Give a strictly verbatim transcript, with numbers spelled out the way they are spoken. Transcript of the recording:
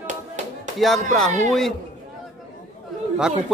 Thiago pra Rui. Acompanha.